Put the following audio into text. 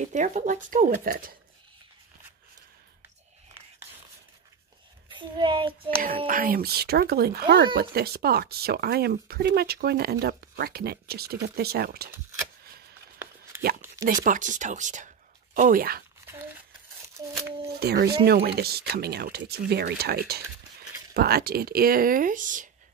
There, but let's go with it. And I am struggling hard with this box, so I am pretty much going to end up wrecking it just to get this out. Yeah, this box is toast. Oh yeah. There is no way this is coming out. It's very tight. But it is.